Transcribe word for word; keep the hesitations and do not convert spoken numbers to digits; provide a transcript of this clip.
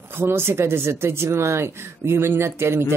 この世界で絶対自分は有名になってやるみたい。